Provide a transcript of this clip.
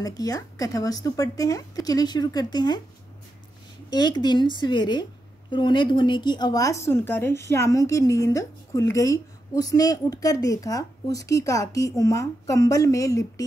या कथावस्तु पढ़ते हैं। तो चलिए शुरू करते हैं। एक दिन सवेरे रोने धोने की आवाज़ सुनकर श्यामू की नींद खुल गई। उसने उठकर देखा, उसकी काकी उमा कंबल में लिपटी।